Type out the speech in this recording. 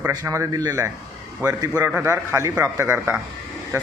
प्रश्नामध्ये दिलेला आहे, वरती पुरवठादार, खाली प्राप्तकर्ता. तर.